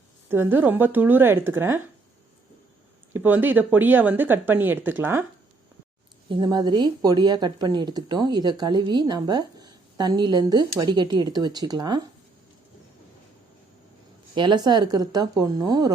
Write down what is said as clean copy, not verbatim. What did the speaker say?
இது வந்து ரொம்ப துளுராக எடுத்துக்கிறேன். இப்போ வந்து இதை பொடியாக வந்து கட் பண்ணி எடுத்துக்கலாம். இந்த மாதிரி பொடியாக கட் பண்ணி எடுத்துக்கிட்டோம். இதை கழுவி நம்ம தண்ணியிலேருந்து வடிகட்டி எடுத்து வச்சுக்கலாம். எலசாக இருக்கிறது தான் போடணும்.